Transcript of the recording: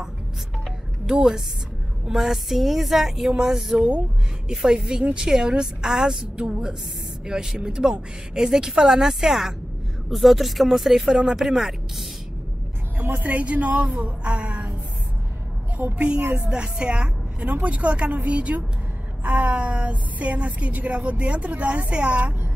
Duas. Uma cinza e uma azul. E foi 20 euros as duas. Eu achei muito bom. Esse daqui foi lá na C&A. Os outros que eu mostrei foram na Primark. Eu mostrei de novo as roupinhas da C&A. Eu não pude colocar no vídeo as cenas que a gente gravou dentro da C&A.